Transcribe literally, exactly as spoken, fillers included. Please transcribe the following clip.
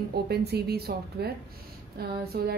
OpenCV software, uh, so that.